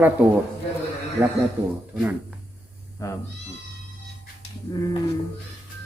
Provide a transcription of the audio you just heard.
ละตัว หลักละตัวเท่านั้น ครับ อืม